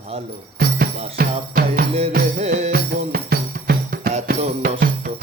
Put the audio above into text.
ভালোবাসা পাইলে রে বন্ধু এত নষ্ট।